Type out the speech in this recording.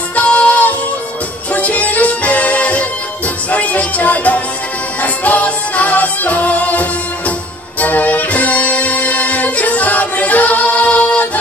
Stos rzuciliśmy swój życia los. Na stos, na stos. Pierwsza brygada.